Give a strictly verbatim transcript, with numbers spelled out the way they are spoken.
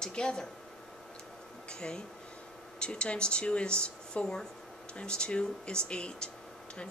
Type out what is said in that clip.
Together. Okay, two times two is four, times two is eight, times